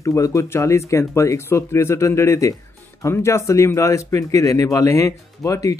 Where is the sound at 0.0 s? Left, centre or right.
Left.